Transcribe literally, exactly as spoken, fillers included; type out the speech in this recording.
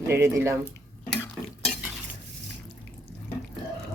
নেড়ে দিলাম।